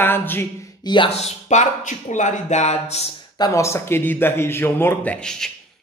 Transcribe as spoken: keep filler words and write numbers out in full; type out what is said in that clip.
E as particularidades da nossa querida região Nordeste.